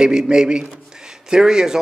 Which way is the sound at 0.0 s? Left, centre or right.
Centre.